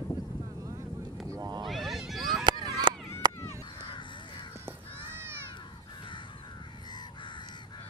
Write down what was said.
Wow.